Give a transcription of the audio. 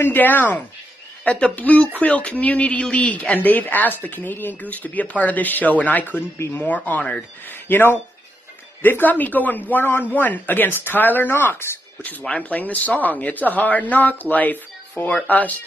Down at the Blue Quill Community League, and they've asked the Canadian Goose to be a part of this show, and I couldn't be more honored. You know, they've got me going one-on-one against Tyler Knox, which is why I'm playing this song. It's a hard knock life for us.